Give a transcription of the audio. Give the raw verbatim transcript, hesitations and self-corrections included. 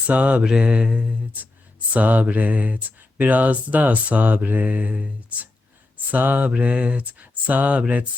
Sabret, sabret, biraz daha sabret. Sabret, sabret.